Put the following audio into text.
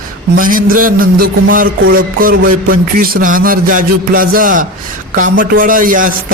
महेंद्र नंदकुमार कोळपकर, वय 25, राहणार जाजू प्लाझा, कामटवाडा यास.